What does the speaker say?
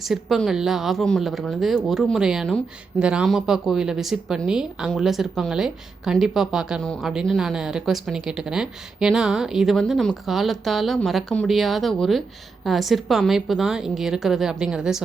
சிற்பங்களில் ஆர்வம் உள்ளவர்கள் வந்து ஒரு முறையானும் இந்த ராமப்பா கோவிலை விசிட் பண்ணி அங்குள்ள சிற்பங்களை கண்டிப்பாக பார்க்கணும் அப்படின்னு நான் ரெக்வஸ்ட் பண்ணி கேட்டுக்கிறேன். ஏன்னா இது வந்து நமக்கு காலத்தால் மறக்க முடியாத ஒரு சிற்ப அமைப்பு தான் இங்கே இருக்கிறது அப்படிங்கிறத.